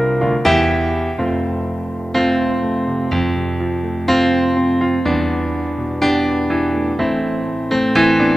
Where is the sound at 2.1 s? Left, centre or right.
Centre.